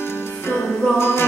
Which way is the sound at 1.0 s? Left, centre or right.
Left.